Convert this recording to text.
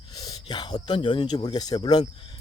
야, 어떤 연유인지 모르겠어요. 물론